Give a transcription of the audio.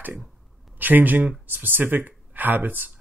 Changing specific habits.